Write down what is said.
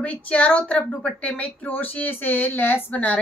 भाई चारों तरफ दुपट्टे में क्रोशिए से लेस बना।